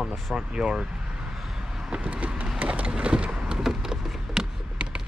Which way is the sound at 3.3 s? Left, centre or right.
Centre.